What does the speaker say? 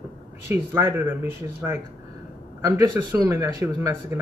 She's lighter than me. She's like, I'm just assuming that she was Mexican.